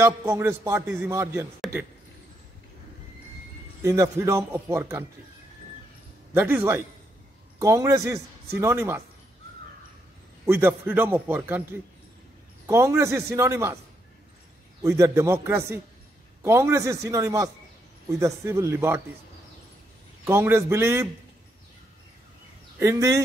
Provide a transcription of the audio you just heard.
Of Congress Party's emergence in the freedom of our country. That is why Congress is synonymous with the freedom of our country. Congress is synonymous with the democracy. Congress is synonymous with the civil liberties. Congress believed in the